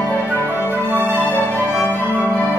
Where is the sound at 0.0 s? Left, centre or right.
Left.